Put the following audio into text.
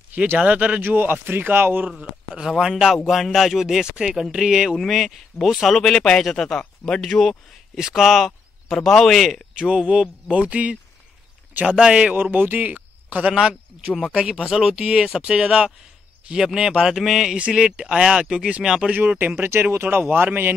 ये ज़्यादातर जो अफ्रीका और रवांडा, उगांडा जो देश से कंट्री है उनमें बहुत सालों पहले पाया जाता था, बट जो इसका प्रभाव है जो वो बहुत ही ज़्यादा है और बहुत ही ख़तरनाक जो मक्का की फसल होती है सबसे ज़्यादा ये अपने भारत में इसीलिए आया क्योंकि इसमें यहाँ पर जो टेम्परेचर है वो थोड़ा वार्म है।